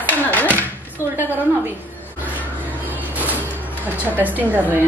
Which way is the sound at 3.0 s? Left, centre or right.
Right.